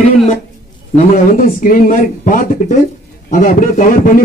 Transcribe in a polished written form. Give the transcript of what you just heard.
நம்மளை வந்து ஸ்கிரீன் மாதிரி பார்த்துக்கிட்டு அதை அப்படியே கவர் பண்ணி.